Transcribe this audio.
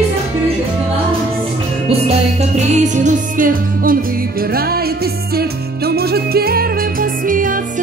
Открытых глаз. Пускай капризен успех, он выбирает из тех, кто может первым посмеяться.